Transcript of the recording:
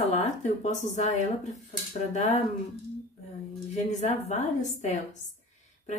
Lata eu posso usar ela para higienizar várias telas. Para